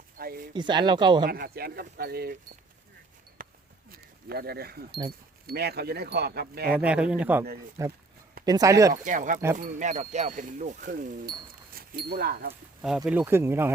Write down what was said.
ไอ้ อีสานเราเก้าครับ 500,000ครับไอ้เดี๋ยวเดี๋ยวเดี๋ยว ครับ แม่เขาอยู่ในคอกครับแม่ อ๋อแม่เขาอยู่ในคอกครับ เป็นสายเลือด แม่ดอกแก้วครับ ครับ ผมแม่ดอกแก้วเป็นลูกครึ่งอินมุลาครับ เป็นลูกครึ่งพี่น้อง